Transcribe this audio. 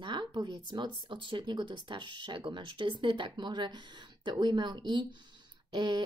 Powiedzmy, od średniego do starszego mężczyzny, tak może to ujmę, i